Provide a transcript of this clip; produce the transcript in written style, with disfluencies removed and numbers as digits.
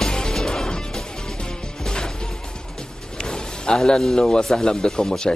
أهلا وسهلا بكم مشاهدينا.